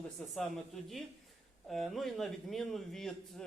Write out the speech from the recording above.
Саме тоді. Ну і на відміну від